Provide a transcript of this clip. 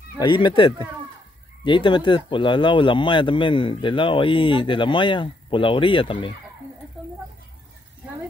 Ahí metete. Y ahí te metes por el lado de la malla también, del lado ahí de la malla, por la orilla también.